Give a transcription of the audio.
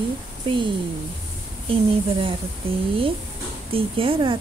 pi. Ini berarti 300.